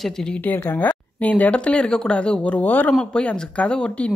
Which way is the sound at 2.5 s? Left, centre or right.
Left.